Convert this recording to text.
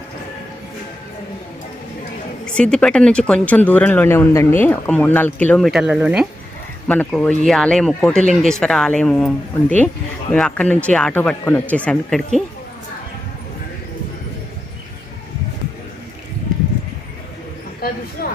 సిద్దిపేట నుంచి కొంచెం దూరంలోనే ఉందండి, ఒక 3-4 కిలోమీటర్లలోనే మనకు ఈ ఆలయము కోటిలింగేశ్వర ఆలయము ఉంది. మేము అక్కడి నుంచి ఆటో పట్టుకొని వచ్చేసాము ఇక్కడికి.